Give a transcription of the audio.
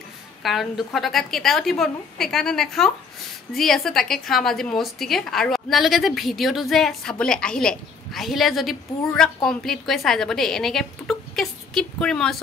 কাৰণ 200 টকাত কেইটা উঠিবনো, সেইকাৰণে নেখাওঁ, যি আছে তাকে খাম আজি মস্তিকে। আৰু আপোনালোকে যে ভিডিঅ'টো যে চাবলৈ আহিলে যদি পূৰা কমপ্লিট কৰি চাই যাব দেই, এনেকৈ পুটুককৈ স্কিপ কৰি মই।